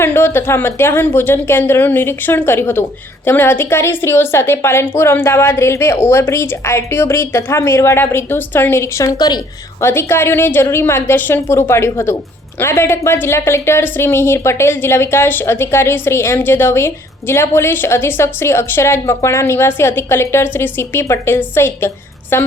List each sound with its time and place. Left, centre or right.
0.0 s a woman's voice: left
9.1 s a woman's voice: left
9.8 s a woman's voice: left